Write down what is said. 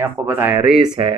आपको पता है रेस है।